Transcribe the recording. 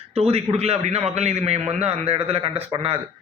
தொகுதி கொடுக்கல அப்படின்னா மக்கள் நீதி மய்யம் வந்து அந்த இடத்துல கண்டெஸ்ட் பண்ணாது.